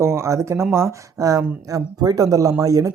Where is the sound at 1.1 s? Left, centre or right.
Right.